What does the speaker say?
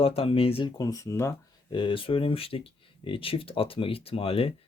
Zaten menzil konusunda söylemiştik. Çift atma ihtimali.